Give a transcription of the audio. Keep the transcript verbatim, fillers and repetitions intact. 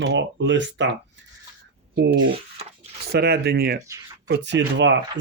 Листа. У всередині оці два.